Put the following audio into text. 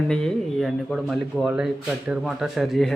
ఇవన్నీ కూడా మళ్ళీ గోడలు కట్టారన్నమాట, సరి చేశారు.